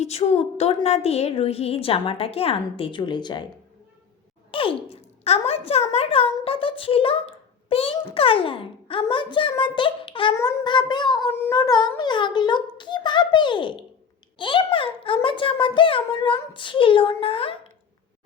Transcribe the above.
কিছু উত্তর না দিয়ে রুহি জামাটাকে আনতে চলে যায়। এই, আমার জামার রংটা তো ছিল পিঙ্ক কালার, আমার জামাতে এমনভাবে অন্য রং লাগলো কিভাবে? এ মা, আমার জামাতে এমন রং ছিল না।